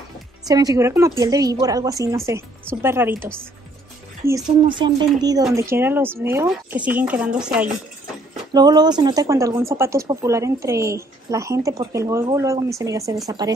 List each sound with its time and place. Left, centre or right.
0.5 s speech: centre
8.5 s speech: centre